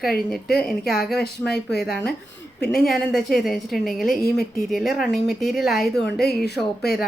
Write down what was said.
കഴിഞ്ഞിട്ട് എനിക്ക് ആകെ വിഷമമായി പോയതാണ്. പിന്നെ ഞാൻ എന്താ ചെയ്തതെന്ന് വെച്ചിട്ടുണ്ടെങ്കിൽ ഈ material running material ആയതുകൊണ്ട് ഈ ഷോപ്പ്.